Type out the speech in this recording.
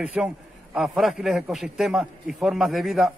A frágiles ecosistemas y formas de vida.